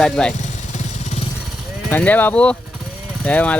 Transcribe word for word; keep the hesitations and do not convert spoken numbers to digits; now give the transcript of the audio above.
ભાઈ, સંજય બાપુ, જય માતા.